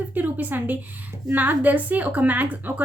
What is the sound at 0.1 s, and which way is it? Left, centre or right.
A woman's voice, right.